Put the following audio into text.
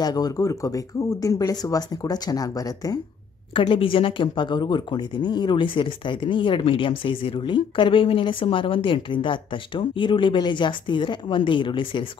ಆಗೋವರೆಗೂ ಹುರ್ಕೋಬೇಕು. ಉದ್ದಿನ ಬೇಳೆ ಸುವಾಸನೆ ಕೂಡ ಚೆನ್ನಾಗಿ ಬರುತ್ತೆ. ಕಡಲೆ ಬೀಜನ ಕೆಂಪಾಗೋವರೆಗೂ ಹುರ್ಕೊಂಡಿದ್ದೀನಿ. ಈರುಳ್ಳಿ ಸೇರಿಸ್ತಾ ಇದ್ದೀನಿ. 2 ಮೀಡಿಯಂ ಸೈಜ್ ಈರುಳ್ಳಿ, ಕರಿಬೇವಿನ ಎಲೆ ಸುಮಾರು ಒಂದು 8ರಿಂದ 10. ಈರುಳ್ಳಿ ಬೆಲೆ ಜಾಸ್ತಿ ಇದ್ರೆ ಒಂದೇ ಈರುಳ್ಳಿ ಸೇರಿಸ್ಕೊಳ್ಳಿ.